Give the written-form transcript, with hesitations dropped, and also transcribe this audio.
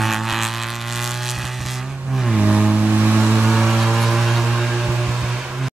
(no speech)